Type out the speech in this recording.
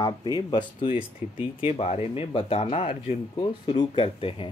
पे वस्तु स्थिति के बारे में बताना अर्जुन को शुरू करते हैं।